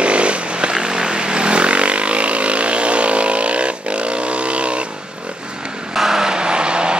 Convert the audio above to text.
(no speech)